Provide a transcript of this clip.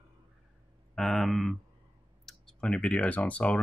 There's plenty of videos on soldering.